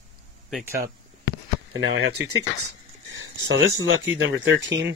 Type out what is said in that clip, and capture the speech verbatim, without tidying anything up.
Big cup. And now I have two tickets. So this is lucky number thirteen.